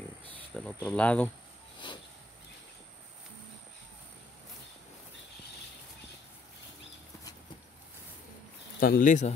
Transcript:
Del otro lado. Están lisas.